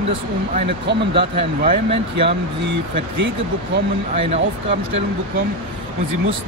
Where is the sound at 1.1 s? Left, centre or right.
Centre.